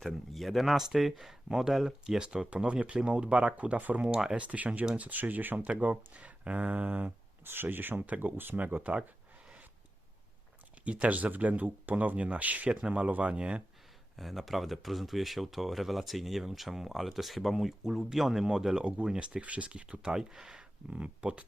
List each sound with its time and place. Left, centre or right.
0.0 s speech: centre
2.5 s speech: right
3.5 s speech: right
5.6 s speech: right
6.1 s a sound: right
7.4 s speech: right
8.0 s speech: right
11.0 s speech: right
14.2 s speech: centre
18.8 s speech: right
19.4 s speech: right; by 20.7 s centre
20.9 s speech: right